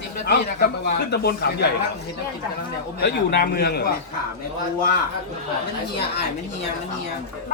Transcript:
เอ้าขึ้นตำบลขามใหญ่เหรอ แล้วอยู่นาเมืองเหรอ แม่ขาแม่บัว มันเฮียอ่ายมันเฮียมันเฮีย